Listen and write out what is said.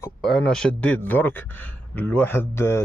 أنا شديت درك الواحد.